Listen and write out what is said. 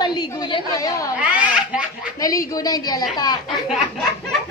Naligo yan tayo. Naligo na, hindi halata.